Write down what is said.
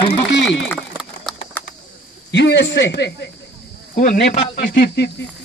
कि USA को नेपाल स्थित।